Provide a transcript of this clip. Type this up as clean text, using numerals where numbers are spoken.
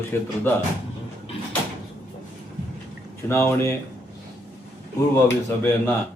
ಕ್ಷೇತ್ರದ ಚುನಾವಣೆ ಪೂರ್ವಭಾವಿ ಸಭೆಯನ್ನು.